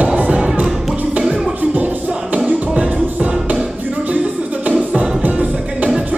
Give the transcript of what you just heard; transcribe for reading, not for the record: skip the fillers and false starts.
What you feeling, what you want, son? Who you calling to, son? You know Jesus is the true son. The second in the